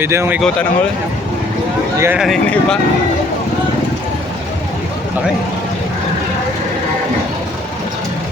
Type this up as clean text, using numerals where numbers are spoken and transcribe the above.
Pwede yung ikutan ng ulo. Hindi ka naninipa. Okay.